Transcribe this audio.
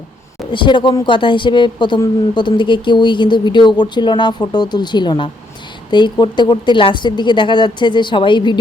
সেরকম কথা হিসেবে প্রথম প্রথম দিকে কেউই কিন্তু ভিডিও করছিল না, ফটো তুলছিল না। তো এই করতে করতে লাস্টের দিকে দেখা যাচ্ছে যে সবাই ভিডিও।